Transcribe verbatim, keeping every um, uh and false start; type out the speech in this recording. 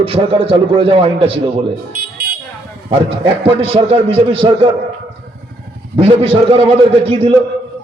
সরকারে চালু করে যাওয়া আইনটা ছিল বলে। আর এক পার্টির সরকার, বিজেপির সরকার, বিজেপি সরকার আমাদেরকে কি দিল?